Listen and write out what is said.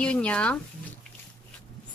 Niya.